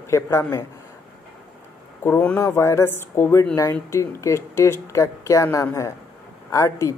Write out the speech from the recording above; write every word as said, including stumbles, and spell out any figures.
फेफड़ा में। Corona virus Covid nineteen के टेस्ट का क्या नाम है? R T.